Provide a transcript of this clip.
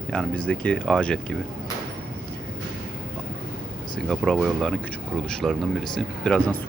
Yani bizdeki AJet gibi. Singapur Hava Yolları'nın küçük kuruluşlarından birisi. Birazdan.